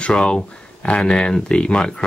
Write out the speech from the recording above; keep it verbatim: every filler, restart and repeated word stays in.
Control, and then the micro.